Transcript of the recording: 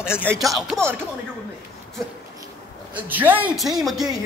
Hey, Kyle, come on here with me. JT McGee.